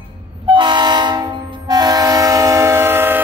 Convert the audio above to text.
(no speech)